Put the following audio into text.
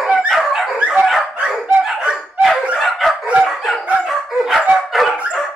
(no speech)